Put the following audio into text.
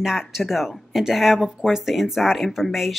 not to go, and to have, of course, the inside information.